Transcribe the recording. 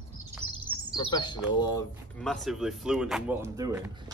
Professional or massively fluent in what I'm doing.